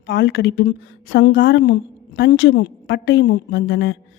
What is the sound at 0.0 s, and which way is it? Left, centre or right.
Speech, left.